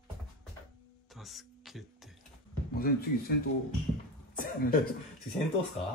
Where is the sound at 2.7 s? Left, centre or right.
Left.